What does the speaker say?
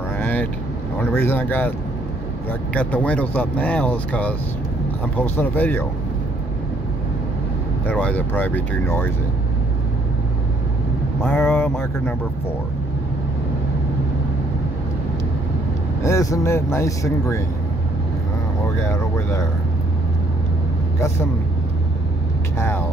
Right. The only reason I got the windows up now is because I'm posting a video. Otherwise, it'd probably be too noisy. Mile marker number 4. Isn't it nice and green? What we got over there? Got some cows.